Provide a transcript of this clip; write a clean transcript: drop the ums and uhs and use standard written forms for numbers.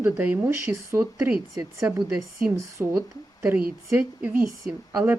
Додаємо 630, це буде 738. Але